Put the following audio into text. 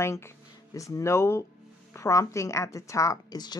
Blank. There's no prompting at the top. It's just